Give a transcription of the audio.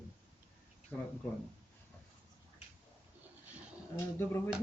Оксана Миколаївна. Доброго дня.